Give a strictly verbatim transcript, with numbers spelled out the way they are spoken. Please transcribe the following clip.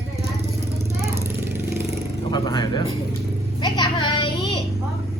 ต้องไปให้เด้อ ไม่กะให้